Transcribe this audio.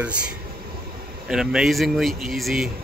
An amazingly easy